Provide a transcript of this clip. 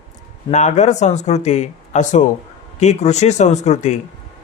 नागर संस्कृती असो की कृषी संस्कृती.